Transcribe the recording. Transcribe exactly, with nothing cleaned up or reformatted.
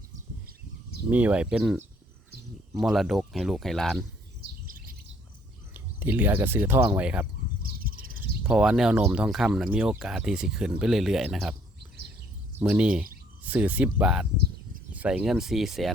มีไว้เป็น มรดกให้ลูกให้หลาน ที่เหลือก็ซื้อทองไว้ครับ เพราะว่าแนวโน้มทองคำนะมีโอกาสที่สิขึ้นไปเรื่อยๆนะครับ มื้อนี้ซื้อสิบบาท ใส่เงินสี่แสน